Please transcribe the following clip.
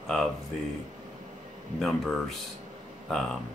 of the numbers.